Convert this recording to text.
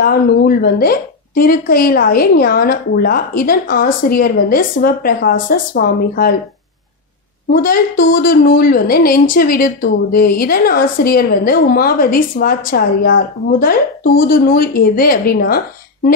நூல் வந்து திருக்கயிலாய ஞான உலா. இதன் ஆசிரியர் வந்து சிவபிரகாச சுவாமிகள். முதல் தூது நூல் வந்து நெஞ்சுவிடு தூது. இதன் ஆசிரியர் வந்து உமாபதி சிவாச்சாரியார். முதல் தூது நூல் எது அப்படின்னா